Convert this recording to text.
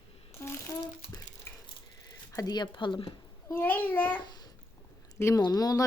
Hadi yapalım. Neyle? Limonlu.